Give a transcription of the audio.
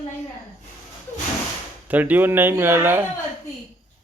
31 नाही मिळाला. वरती.